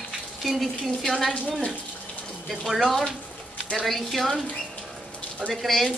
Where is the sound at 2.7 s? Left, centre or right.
Centre.